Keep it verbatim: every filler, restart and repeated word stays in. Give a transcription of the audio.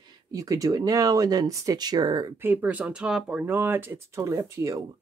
You could do it now and then stitch your papers on top or not. It's totally up to you.